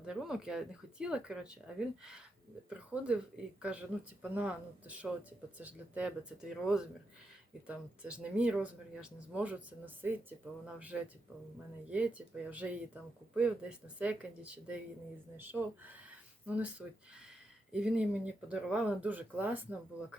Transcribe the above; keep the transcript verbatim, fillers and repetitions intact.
Подарунок, я не хотіла, коротше, а він приходив і каже: "Ну, типу, на, ну ти що, типу, це ж для тебе, це твій розмір. І там це ж не мій розмір, я ж не зможу це носити, типу, вона вже, типу, в мене є, типу, я вже її там купив десь на секонді чи де він її знайшов. Ну, не суть. І він її мені подарував, вона дуже класна була.